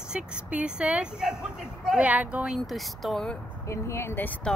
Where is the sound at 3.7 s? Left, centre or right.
Left.